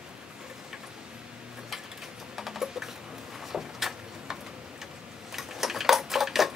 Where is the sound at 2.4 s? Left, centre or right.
Centre.